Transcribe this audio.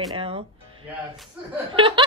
Right now. Yes.